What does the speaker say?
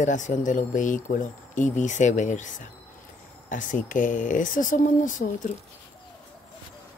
De los vehículos y viceversa. Así que eso somos nosotros.